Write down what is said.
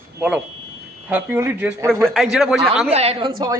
বলো, happy Holi dress পরে ঘুরে, এই যেটা বলছি আমি অ্যাডভান্স সবাই।